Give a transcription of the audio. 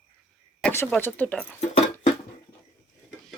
175 টাকা।